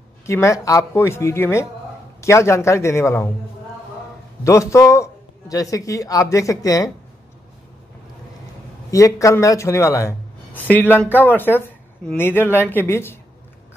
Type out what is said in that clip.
कि मैं आपको इस वीडियो में क्या जानकारी देने वाला हूं। दोस्तों, जैसे कि आप देख सकते हैं, ये कल मैच होने वाला है श्रीलंका वर्सेस नीदरलैंड के बीच।